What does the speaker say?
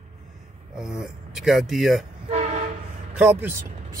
It's got the compass.